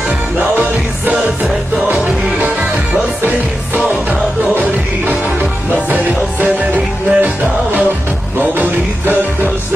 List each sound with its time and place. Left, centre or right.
0.4 s music: right